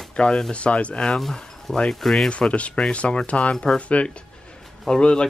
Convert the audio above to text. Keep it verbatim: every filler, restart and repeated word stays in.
Got it in the size M, light green for the spring summertime, perfect. I really like